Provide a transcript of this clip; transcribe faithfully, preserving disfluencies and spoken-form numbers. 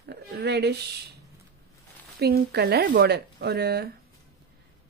Reddish pink colour border, ஒரு.